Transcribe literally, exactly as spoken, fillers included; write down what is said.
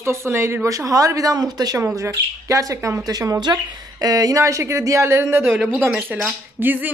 Ağustos sonu Eylül başı harbiden muhteşem olacak. Gerçekten muhteşem olacak. Ee, yine aynı şekilde diğerlerinde de öyle. Bu da mesela gizli.